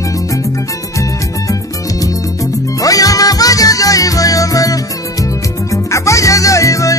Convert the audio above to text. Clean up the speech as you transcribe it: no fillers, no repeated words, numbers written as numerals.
Onye ọma agbajezi oyibo, onye ọma agbajezi oyibo.